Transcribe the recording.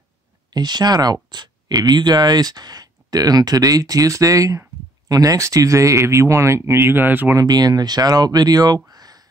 A shout out. If you guys, today, Tuesday, next Tuesday, if you guys want to be in the shout out video,